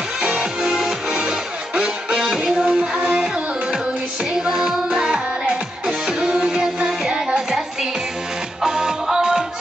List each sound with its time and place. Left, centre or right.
0.2 s music: right
4.3 s music: centre
5.9 s music: right